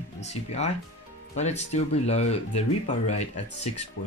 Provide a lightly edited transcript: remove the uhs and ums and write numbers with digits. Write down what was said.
the CPI, but it's still below the repo rate at 6.